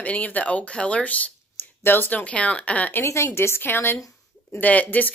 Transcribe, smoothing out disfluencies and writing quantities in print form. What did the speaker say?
Any of the old colors, those don't count. Anything discounted, that